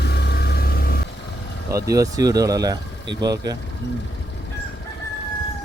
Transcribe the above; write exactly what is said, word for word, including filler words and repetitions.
ആദിവാസി വീടുകളല്ലേ ഈ ഭാഗമൊക്കെ?